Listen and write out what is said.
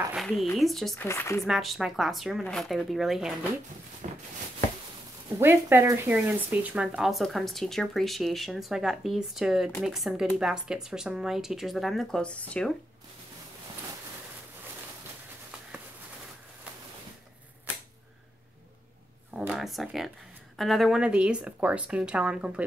Got these just because these matched my classroom and I thought they would be really handy. With Better Hearing and Speech Month also comes Teacher Appreciation, so I got these to make some goodie baskets for some of my teachers that I'm the closest to. Hold on a second. Another one of these, of course, can you tell I'm completely